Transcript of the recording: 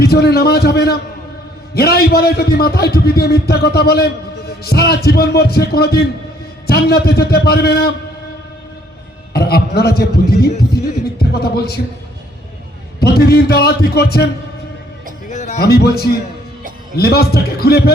পিছনে নামাজ হবে না। এরাই বলে যদি মাথায় টুপি দিয়ে মিথ্যা কথা বলে সারা জীবন ভর সে কোনোদিন জান্নাতে যেতে পারবে না। আর আপনারা যে প্রতিদিন প্রতিনিয়ত মিথ্যা কথা বলছেন, প্রতিদিন দালালি করছেন, আমি বলছি লেবাসটাকে খুলে ফেল।